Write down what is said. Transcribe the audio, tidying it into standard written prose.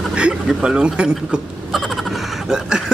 Gipalungan ko.